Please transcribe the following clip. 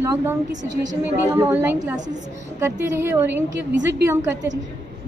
Lockdown की situation में भी हम ऑनलाइन क्लासेस करते रहे और इनके विज़िट भी हम करते रहे।